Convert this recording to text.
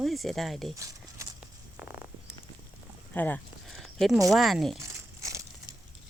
ย เสียดายเด้ ค่ะล่ะ เห็นเมื่อวานนี่